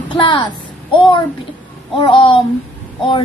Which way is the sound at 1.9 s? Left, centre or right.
Left.